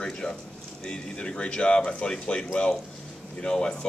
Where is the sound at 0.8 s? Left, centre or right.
Centre.